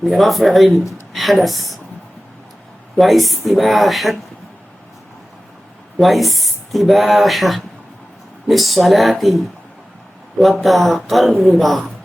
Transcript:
লিরাফইল হাদাস ওয়া ইস্তিবাহা লিস-সালাতি ওয়া তাকাররুবা।